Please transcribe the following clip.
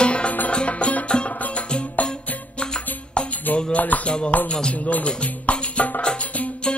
Doldur Ali, sabah olmasın, doldur.